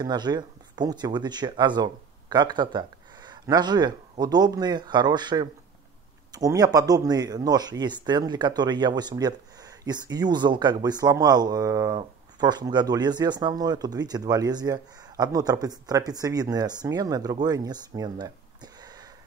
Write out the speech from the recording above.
Ножи в пункте выдачи Озон. Как-то так. Ножи удобные, хорошие. У меня подобный нож есть Стэнли, который я 8 лет юзал, как бы, и сломал в прошлом году лезвие основное. Тут, видите, два лезвия. Одно трапециевидное сменное, другое несменное.